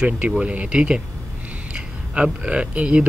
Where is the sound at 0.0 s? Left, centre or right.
Centre.